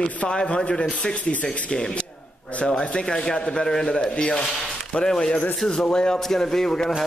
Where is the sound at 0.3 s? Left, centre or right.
Left.